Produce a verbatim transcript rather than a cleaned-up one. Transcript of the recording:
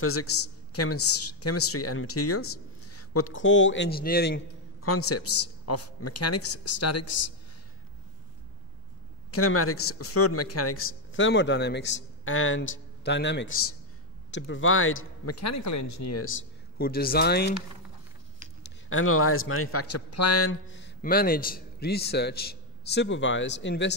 Physics, chemistry and materials, with core engineering concepts of mechanics, statics, kinematics, fluid mechanics, thermodynamics, and dynamics, to provide mechanical engineers who design, analyze, manufacture, plan, manage, research, supervise, investigate.